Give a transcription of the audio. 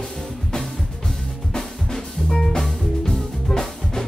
(no speech)